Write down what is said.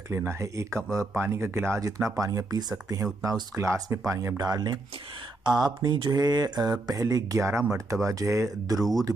लेना है। एक पानी का गिलास, जितना पानी आप पी सकते हैं उतना उस गिलास में पानी आप डाल लें। आपने जो है पहले 11 मरतबा जो है दरूद।